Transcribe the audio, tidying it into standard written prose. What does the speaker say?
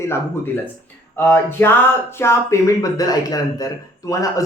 लागू होतीलच. याच्या पेमेंटबद्दल ऐकल्यानंतर तुम्हाला.